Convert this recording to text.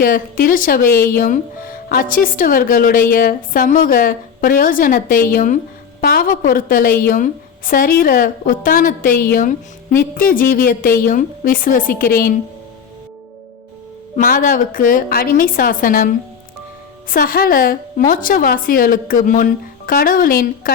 திருச்சபையையும் அச்சிஷ்டவர்களுடைய சமூக பிரயோஜனத்தையும் பாவ பொருத்தலையும் சரீர உத்தானத்தையும் நித்திய ஜீவியத்தையும் விசுவசிக்கிறேன். மாதாவுக்கு அடிமை சாசனம். சகல மோட்சவாசிகளுக்கு முன் கடவுளின்.